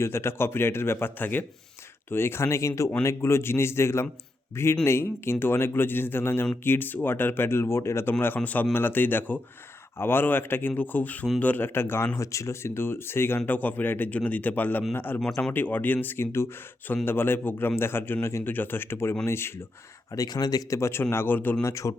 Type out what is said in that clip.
একটা কপিরাইটের ব্যাপার থাকে। তো এখানে কিন্তু অনেকগুলো জিনিস দেখলাম, ভিড় নেই কিন্তু অনেকগুলো জিনিস দেখলাম, যেমন kids water pedal boat, এটা তোমরা এখন সব মেলাতেই দেখো। আবারও একটা কিন্তু খুব সুন্দর একটা গান হচ্ছিলো, কিন্তু সেই গানটাও কপিরাইটের জন্য দিতে পারলাম না। আর মোটামুটি অডিয়েন্স কিন্তু সন্ধ্যাবেলায় প্রোগ্রাম দেখার জন্য কিন্তু যথেষ্ট পরিমাণেই ছিল। আর এখানে দেখতে পাচ্ছ নাগরদোলনা ছোট।